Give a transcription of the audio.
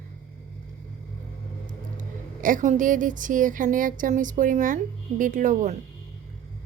এখন দিয়ে দিচ্ছি এখানে 1 চামচ পরিমাণ বিট লবণ।